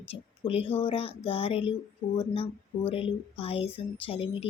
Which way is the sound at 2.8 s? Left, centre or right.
Left.